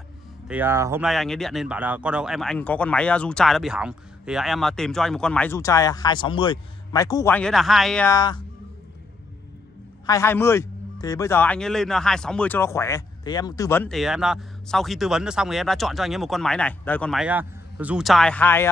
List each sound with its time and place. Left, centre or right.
0.5 s speech: centre
10.0 s speech: centre